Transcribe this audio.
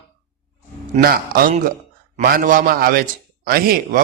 ના અંગ માનવામાં આવે છે. અહીં.